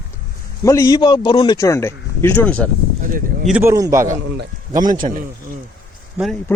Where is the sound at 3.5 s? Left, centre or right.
Centre.